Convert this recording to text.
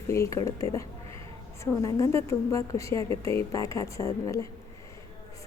Feel ಕೊಡುತ್ತಿದೆ. So ನನಗಂತೂ ತುಂಬ ಖುಷಿಯಾಗುತ್ತೆ ಈ ಪ್ಯಾಕ್ ಹಚ್ಚಾದ್ಮೇಲೆ.